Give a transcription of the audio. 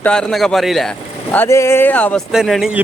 കൊട്ടാരെന്നൊക്കെ പറയില്ലേ, അതേ അവസ്ഥ തന്നെയാണ്.